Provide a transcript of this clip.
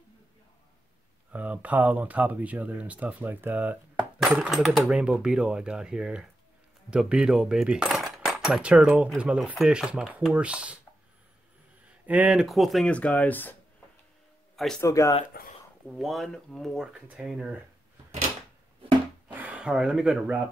Piled on top of each other and stuff like that. Look at the rainbow beetle I got here. The beetle, baby. My turtle, there's my little fish, there's my horse. And the cool thing is, guys, I still got one more container. All right, let me go ahead and wrap